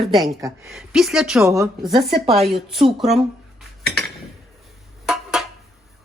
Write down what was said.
Тверденька. Після чого засипаю цукром.